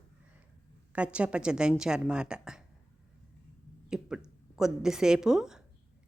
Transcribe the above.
కచ్చాపచ్చ దంచారన్నమాట. ఇప్పుడు కొద్దిసేపు.